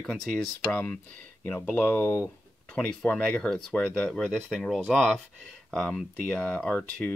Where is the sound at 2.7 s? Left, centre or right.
Centre.